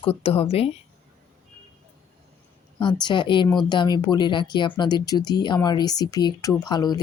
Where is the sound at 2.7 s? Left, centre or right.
Centre.